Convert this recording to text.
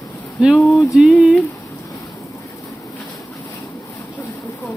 Люди.